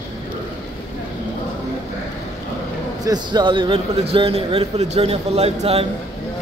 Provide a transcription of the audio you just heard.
Just Charlie, ready for the journey, ready for the journey of a lifetime.